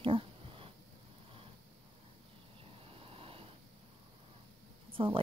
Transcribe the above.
Here. It's a light.